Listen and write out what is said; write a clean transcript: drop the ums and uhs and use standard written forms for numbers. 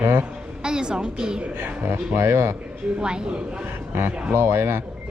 ฮะ น่าจะ2 ปี ฮะไหวป่ะ ไหว อ่ะรอไหวนะ